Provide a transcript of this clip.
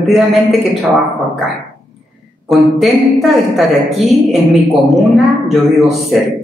Ininterrumpidamente que trabajo acá. Contenta de estar aquí, en mi comuna, yo vivo cerca.